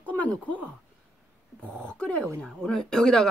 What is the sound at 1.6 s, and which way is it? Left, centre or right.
Speech, left.